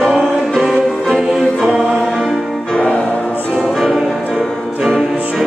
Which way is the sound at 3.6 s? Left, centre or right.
Centre.